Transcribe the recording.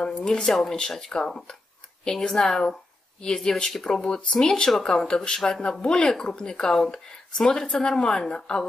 Нельзя уменьшать каунт. Я не знаю, есть девочки пробуют с меньшего каунта вышивать на более крупный каунт, смотрится нормально. А